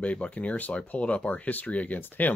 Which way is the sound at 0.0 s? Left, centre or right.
Left.